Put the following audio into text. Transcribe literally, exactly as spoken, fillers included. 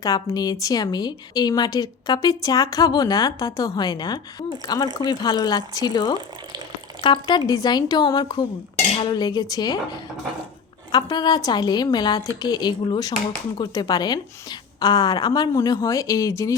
Cup নিয়েছি আমি। এই মাটির কাপে চা খাবো না তা তো হয় না। আমার খুবই ভালো লাগছিল। কাপটার ডিজাইনটাও আমার খুব ভালো লেগেছে। আপনারা চাইলে মেলা থেকে এগুলো সংরক্ষণ করতে পারেন। আর আমার মনে হয় এই জিনিস।